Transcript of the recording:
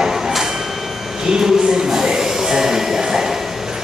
ります。黄色い線までお下がりください。